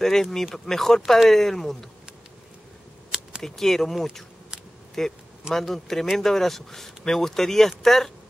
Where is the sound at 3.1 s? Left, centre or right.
Centre.